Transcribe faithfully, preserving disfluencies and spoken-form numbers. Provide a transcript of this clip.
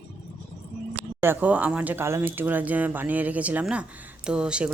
দেখো আমার যে কালো মিষ্টিগুলো যে বানিয়ে রেখেছিলাম না, তো সেগুলো।